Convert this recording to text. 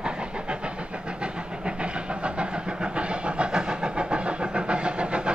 (no speech)